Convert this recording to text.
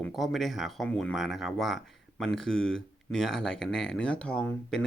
ผมก็ไม่ได้หาข้อมูลมานะครับว่ามันคือเนื้ออะไรกันแน่ เนื้อทองเป็น